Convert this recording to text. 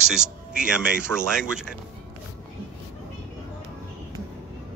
Is EMA for language.